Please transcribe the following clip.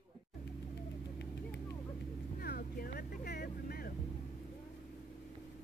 No, quiero verte caer primero.